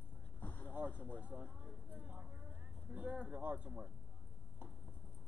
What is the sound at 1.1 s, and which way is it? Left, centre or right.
Speech, right.